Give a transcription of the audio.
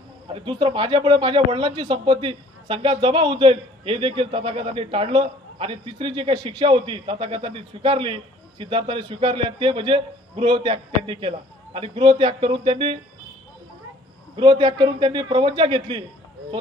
आणि दुसरं, माझ्यामुळे माझ्या वडिलांची संपत्ती संघात जमा होऊन जाईल, हे देखील तथागतांनी टाळलं. आणि तिसरी जी काही शिक्षा होती तथागतांनी स्वीकारली, सिद्धार्थाने स्वीकारली, आणि ते म्हणजे गृहत्याग त्यांनी केला. आणि गृहत्याग करून त्यांनी प्रवज्जा घेतली.